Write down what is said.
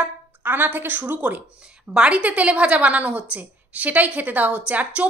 আনা থেকে শুরু করে বাড়িতে তেলে ভাজা বানানো হচ্ছে, সেটাই খেতে দেওয়া হচ্ছে। আর